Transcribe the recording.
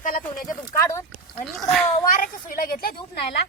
कला याच्यातून काढून आणि इकडं वाऱ्याच्या सुईला घेतले ते उपनायला.